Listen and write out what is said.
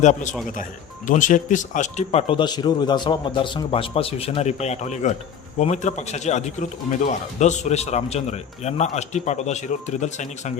आपलं स्वागत आहे. 231 आष्टी पाटोदा शिरूर विधानसभा मतदारसंघ भाजपा शिवसेना रिपाई आठवले गट व मित्र पक्षाचे अधिकृत उमेदवार दस सुरेश रामचंद्र यांना आष्टी पाटोदा शिरूर त्रिदल सैनिक संघ.